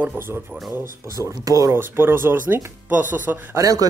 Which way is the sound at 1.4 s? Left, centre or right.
Right.